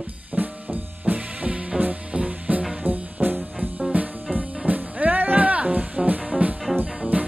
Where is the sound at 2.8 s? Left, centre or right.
Right.